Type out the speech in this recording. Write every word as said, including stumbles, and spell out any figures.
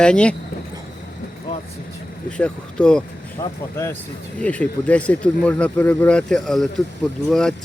Ні? двадцять, І ще хто а по десять. Є ще й по десять тут можна перебрати, але тут по двадцять.